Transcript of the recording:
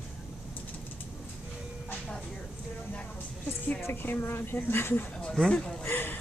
I thought your necklace was Just keep the camera on him. Hmm?